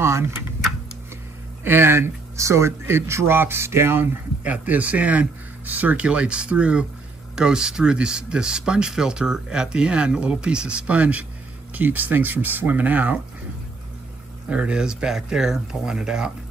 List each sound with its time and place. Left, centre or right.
1.6 s speech: centre
14.5 s speech: centre